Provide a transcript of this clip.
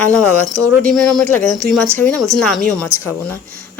আলা বাবা, তোরও ডিমের অমলেট লাগে, তুই মাছ খাবি না? বলছে না, আমিও মাছ খাবো না।